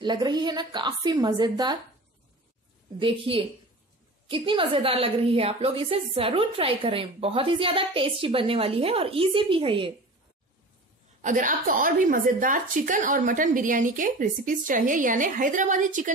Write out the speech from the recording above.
लग रही है ना काफी मजेदार। देखिए कितनी मजेदार लग रही है। आप लोग इसे जरूर ट्राई करें, बहुत ही ज्यादा टेस्टी बनने वाली है और इजी भी है ये। अगर आपको और भी मजेदार चिकन और मटन बिरयानी के रेसिपीज चाहिए, यानी हैदराबादी चिकन।